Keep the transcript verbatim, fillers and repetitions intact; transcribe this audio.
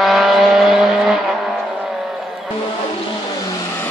(no speech)